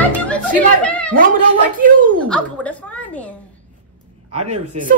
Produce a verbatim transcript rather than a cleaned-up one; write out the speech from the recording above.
She like Rama don't like you. Okay, well that's fine then. I never said so